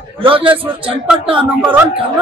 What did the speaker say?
Yogeshwar Channapatna number 1.